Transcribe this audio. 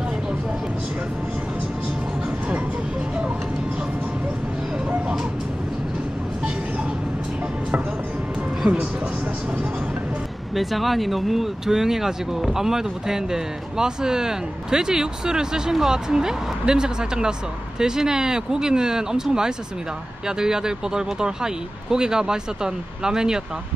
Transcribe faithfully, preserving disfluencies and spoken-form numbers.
매장 안이 너무 조용해가지고 아무 말도 못했는데 맛은 돼지 육수를 쓰신 것 같은데 냄새가 살짝 났어. 대신에 고기는 엄청 맛있었습니다. 야들야들 보들보들 하이. 고기가 맛있었던 라멘이었다.